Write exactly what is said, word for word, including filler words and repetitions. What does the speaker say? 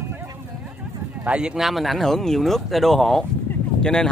Tại Việt Nam mình ảnh hưởng nhiều nước đô hộ, cho nên.